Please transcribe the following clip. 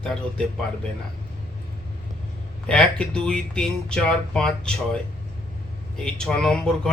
হতে পারবে না। 1 2 3 4 5 6, এই 6 নম্বর ঘর।